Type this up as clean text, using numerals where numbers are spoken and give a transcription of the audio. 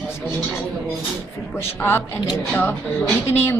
You push up, and then to, dito na yung